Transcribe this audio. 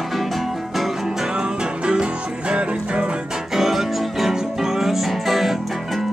Looking down, I knew she had it coming, but she gets it while she can.